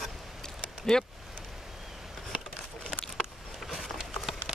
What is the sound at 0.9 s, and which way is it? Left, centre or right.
Speech, centre.